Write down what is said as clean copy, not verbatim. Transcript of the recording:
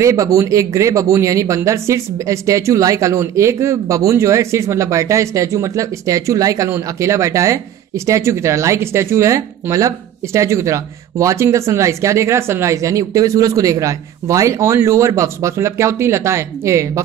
Grey बबून, एक grey बबून यानी बंदर, sits statue like alone, एक बबून जो है सिट्स मतलब बैठा है, स्टैचू मतलब statue like alone, अकेला बैठा है स्टैचू की तरह, लाइक स्टैचू है मतलब स्टैचू की तरह। Watching the sunrise, क्या देख रहा है? सनराइज यानी उगते हुए सूरज को देख रहा है। While on lower buffs, buffs मतलब क्या होती है? लताएं, ये।